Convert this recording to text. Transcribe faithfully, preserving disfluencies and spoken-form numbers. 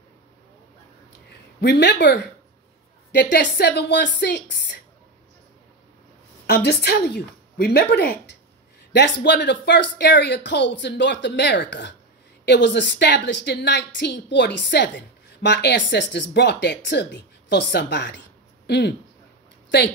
Remember that that seven one six, I'm just telling you, remember that. That's one of the first area codes in North America. It was established in nineteen forty-seven. My ancestors brought that to me for somebody. Mm. Thank